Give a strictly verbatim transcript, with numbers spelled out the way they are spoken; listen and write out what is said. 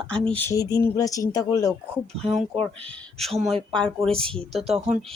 আমি সেই দিনগুলো চিন্তা করলেও খুব ভয়ঙ্কর সময় পার করেছি। তো তখন।